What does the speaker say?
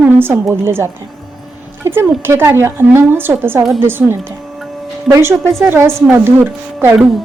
म्हणून संबोधले जाते. हिचे मुख्य कार्य अन्नवाह स्रोतसावर दिसून येते. बडीशोपेचा रस मधुर, कडू.